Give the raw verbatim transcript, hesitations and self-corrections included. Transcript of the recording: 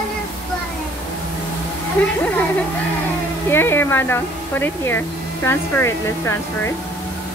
Here, here, Manong. Put it here. Transfer it. Let's transfer it.